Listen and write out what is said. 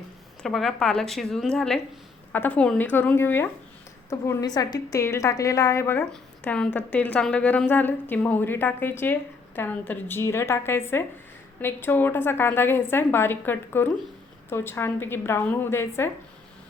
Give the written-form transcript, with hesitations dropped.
तर बघा, पालक शिजवून झाले. आता फोडणी करून घेऊया. तर फोडणीसाठी तेल टाकलेलं आहे बघा. त्यानंतर तेल चांगलं गरम झालं की मोहरी टाकायची आहे, त्यानंतर जिरं टाकायचं आहे आणि एक छोटासा कांदा घ्यायचा आहे बारीक कट करून, तो छानपैकी ब्राऊन होऊ द्यायचा आहे.